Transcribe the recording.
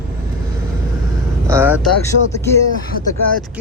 Так що такі.